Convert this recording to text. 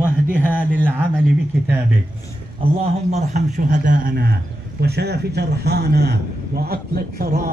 واهدها للعمل بكتابك. اللهم ارحم شهداءنا وشاف جرحانا وأطلق سراح.